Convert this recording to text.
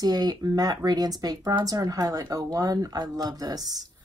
Matte Radiance Baked Bronzer in Highlight 01. I love this.